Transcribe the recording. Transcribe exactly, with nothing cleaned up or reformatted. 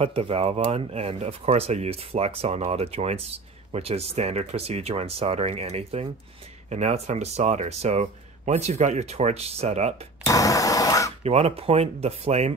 Put the valve on, and of course I used flux on all the joints, which is standard procedure when soldering anything. And now it's time to solder. So once you've got your torch set up, you want to point the flame